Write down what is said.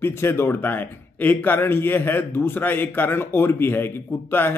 पीछे दौड़ता है। एक कारण ये है, दूसरा एक कारण और भी है कि कुत्ता है।